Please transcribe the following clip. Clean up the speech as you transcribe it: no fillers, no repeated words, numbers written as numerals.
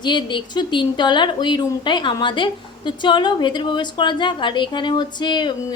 যে দেখছো তিনতলার ওই রুমটাই আমাদের। তো চলো ভেতরে প্রবেশ করা যাক। আর এখানে হচ্ছে।